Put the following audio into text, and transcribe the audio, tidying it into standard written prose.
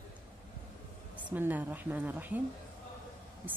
بسم الله الرحمن الرحيم.